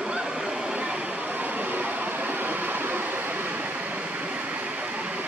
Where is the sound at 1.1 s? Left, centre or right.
Right.